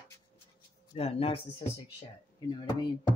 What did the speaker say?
The narcissistic shit. You know what I mean?